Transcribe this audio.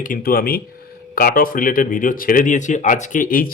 কিন্তু আমি cut off related video ছেড়ে দিয়েছি। আজকে এই।